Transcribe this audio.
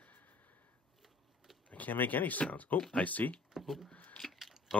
I can't make any sounds. Oh, I see. Oh.